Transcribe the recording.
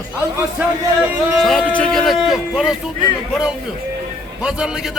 Saat 3'e gerek yok. Parası olmuyor, para almıyor. Pazarlık.